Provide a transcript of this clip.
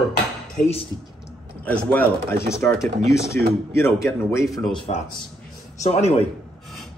Tasty as well as you start getting used to, you know, getting away from those fats. So anyway,